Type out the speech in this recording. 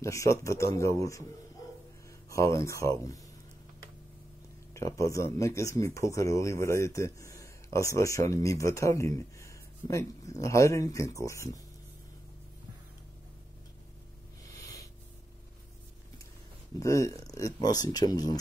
Դա շատ վտանգավոր խաղ ենք խաղում։ Չափազանց։ Մենք էս մի փոքր հողի վրա, եթե Աստված չանի մի վթար լինի, մենք հայրենիք ենք կորցնում։ Դե այդ մասին չեմ ուզում։